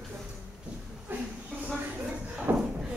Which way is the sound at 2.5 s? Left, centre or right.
Right.